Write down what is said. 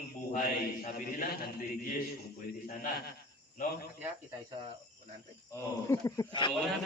Buhay. Sabi nila, 100 years kung pwede sana. No? Hati-hati tayo sa 100. Oh. 100.